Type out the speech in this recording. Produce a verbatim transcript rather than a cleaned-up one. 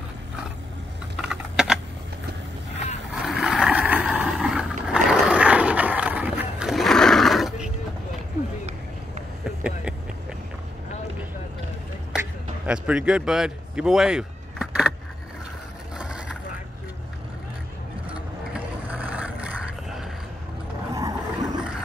That's pretty good, bud. Give a wave.